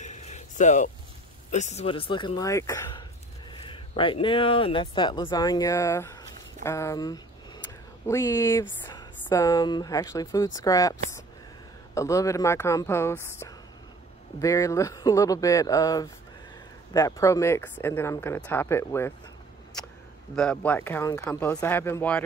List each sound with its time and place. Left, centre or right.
0.0 s a sound: left
1.5 s speech: left; by 19.1 s centre
20.3 s speech: centre